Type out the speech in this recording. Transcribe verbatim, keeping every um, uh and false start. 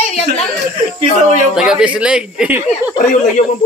Kita mo yung Taga Bislig. Pareho lang yung.